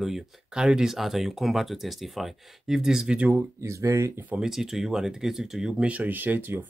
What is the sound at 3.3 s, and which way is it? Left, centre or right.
Speech, right.